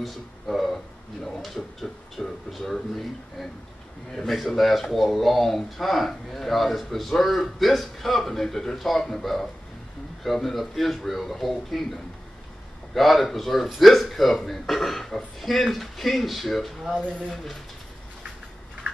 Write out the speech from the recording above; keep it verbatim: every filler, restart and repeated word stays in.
Uh, you know, to, to, to preserve meat, and it makes it last for a long time. Yeah. God has preserved this covenant that they're talking about, Mm-hmm. covenant of Israel, the whole kingdom. God has preserved this covenant of kin- kingship. Hallelujah.